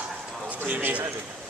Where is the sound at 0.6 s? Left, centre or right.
Right.